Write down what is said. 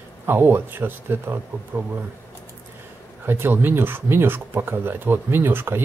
А вот, сейчас вот это вот попробуем. Хотел менюшку показать. Вот менюшка.